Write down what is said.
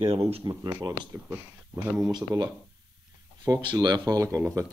Aivan uskomattomia palautustemppuja. Mähän muun muassa tuolla Foxilla ja Falcolla.